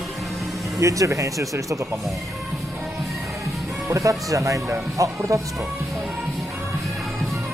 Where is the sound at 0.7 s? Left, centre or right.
Right.